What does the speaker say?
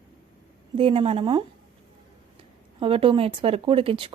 దీన్ని మనము ఒక 2 మినిట్స్ వరకు ఉడికించుకోవాలి.